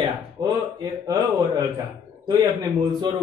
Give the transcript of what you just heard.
ओ, अ और अ का, तो ये अपने मूल स्वर।